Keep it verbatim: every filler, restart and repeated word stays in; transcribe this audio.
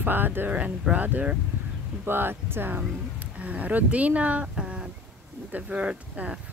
Father and brother, but um, uh, Rodina, uh, the word uh,